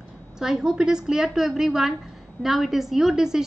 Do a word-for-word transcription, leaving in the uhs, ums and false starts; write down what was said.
So I hope it is clear to everyone. Now it is your decision.